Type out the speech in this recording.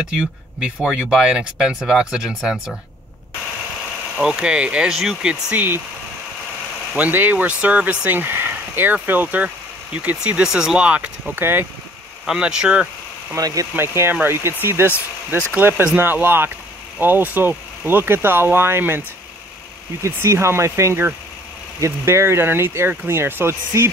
You before you buy an expensive oxygen sensor. Okay, as you could see, when they were servicing air filter, you could see this is locked, okay? I'm not sure. I'm gonna get my camera. You can see this clip is not locked. Also, look at the alignment. You can see how my finger gets buried underneath air cleaner. So it's